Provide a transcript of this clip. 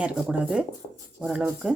இருக்கக்கூடாது, ஓரளவுக்கு.